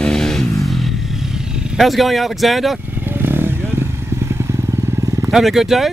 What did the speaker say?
How's it going, Alexander? Good. Having a good day?